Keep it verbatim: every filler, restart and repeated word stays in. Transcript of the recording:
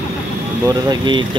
बोल रहा था कि।